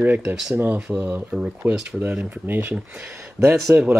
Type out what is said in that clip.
I've sent off a request for that information. That said, what